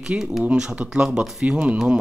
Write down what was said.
ومش هتتلخبط فيهم ان هم.